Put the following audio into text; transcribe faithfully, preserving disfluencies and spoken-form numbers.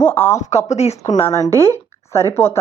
Half cup తీసుకున్నానండి, సరిపోతుంది.